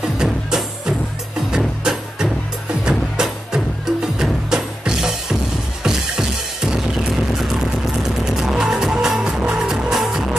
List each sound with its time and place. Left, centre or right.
0.2 s music: centre